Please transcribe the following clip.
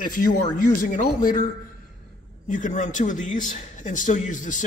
If you are using an alternator, you can run two of these and still use the